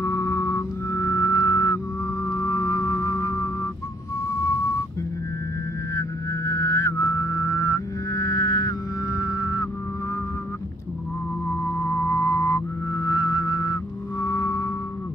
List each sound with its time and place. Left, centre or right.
0.0 s music: left
5.9 s music: left
11.4 s music: left